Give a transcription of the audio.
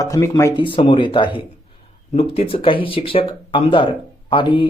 प्राथमिक माहिती समोर येत आहे. नुकतीच काही शिक्षक, आमदार आणि